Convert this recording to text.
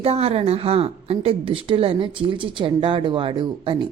విదారణః అంటే దుష్టులను చీల్చి చెండాడువాడు అని.